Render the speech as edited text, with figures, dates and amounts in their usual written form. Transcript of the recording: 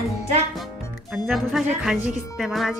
앉아. 앉아도 사실 간식 있을 때만 하지.